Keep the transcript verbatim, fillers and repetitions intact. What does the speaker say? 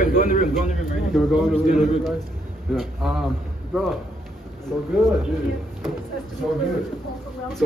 Go in the room. Go in the room right now. Can we go in the room, guys? Yeah. Um, bro, so good, dude. So good.